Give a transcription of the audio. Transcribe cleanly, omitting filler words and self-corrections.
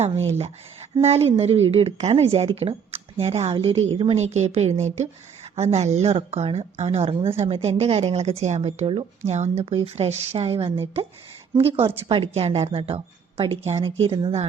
സമയമില്ല. എന്നാലും ഇന്നൊരു വീഡിയോ എടുക്കാമെന്ന് വിചാരിക്കണം. ഞാൻ രാവിലെ ഒരു 7 മണിയൊക്കെ ആയപ്പോൾ എഴുന്നേറ്റ്. അവൻ നല്ല ഉറക്കമാണ്. അവൻ ഉറങ്ങുന്ന സമയത്ത് എന്റെ കാര്യങ്ങളൊക്കെ ചെയ്യാൻ പറ്റുള്ളൂ. ഞാൻ ഒന്ന് പോയി ഫ്രഷായി വന്നിട്ട് എനിക്ക് കുറച്ച് പഠിക്കാനുണ്ടായിരുന്നു കേട്ടോ. പഠിക്കാനൊക്കെ ഇരുന്നതാണ്.